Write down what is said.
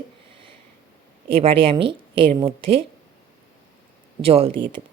এবারে আমি এর মধ্যে জল দিয়ে দেব।